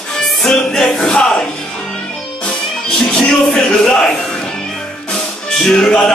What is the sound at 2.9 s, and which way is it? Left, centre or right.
Music, centre.